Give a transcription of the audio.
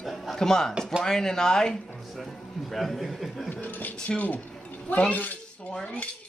Come on, it's Brian and I. Two thunderous storms.